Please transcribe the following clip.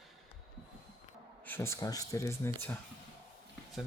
Що скажете, різниця?